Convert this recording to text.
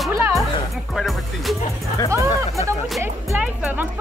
Hoe laat? 10:15. Oh, maar dan moet je even blijven, want